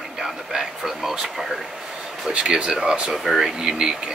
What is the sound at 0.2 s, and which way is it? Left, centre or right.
Speech, centre.